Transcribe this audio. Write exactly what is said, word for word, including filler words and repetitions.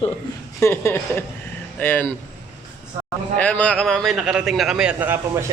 Ayan. Ayan mga kamamay, nakarating na kami at nakapamasyal.